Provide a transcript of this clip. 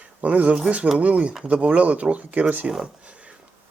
Вони завжди сверлили, додавали трохи керосина.